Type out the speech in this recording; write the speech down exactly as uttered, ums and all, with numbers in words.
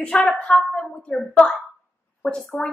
You try to pop them with your butt, which is going